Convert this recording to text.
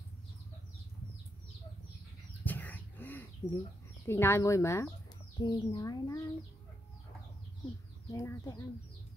ទីណយមួយមើលទីណយណានេះណាទេអញ។